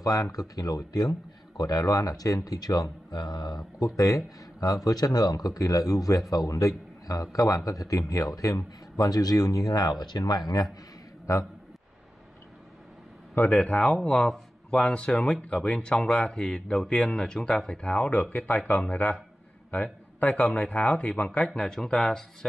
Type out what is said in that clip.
Van cực kỳ nổi tiếng của Đài Loan ở trên thị trường quốc tế, với chất lượng cực kỳ là ưu việt và ổn định. Các bạn có thể tìm hiểu thêm van Jiu như thế nào ở trên mạng nha. Đó. Rồi để tháo van ceramic ở bên trong ra thì đầu tiên là chúng ta phải tháo được cái tay cầm này ra. Đấy, tay cầm này tháo thì bằng cách là chúng ta sẽ